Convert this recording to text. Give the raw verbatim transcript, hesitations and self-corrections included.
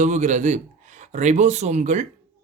உதவுகிறது. ரைபோசோம்கள்.